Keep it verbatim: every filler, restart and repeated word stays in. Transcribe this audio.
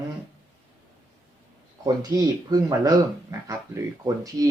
คนที่เพิ่งมาเริ่มนะครับ หรือคนที่